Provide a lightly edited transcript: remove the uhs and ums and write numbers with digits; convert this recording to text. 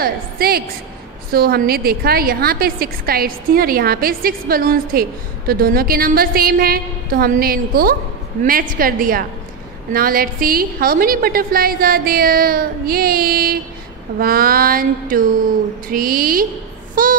6. So हमने देखा यहाँ पे 6 काइट्स थी और यहाँ पे 6 बलून्स थे, तो दोनों के नंबर सेम है, तो हमने इनको मैच कर दिया। Now let's see how many butterflies are there. ये 1 2 3 4.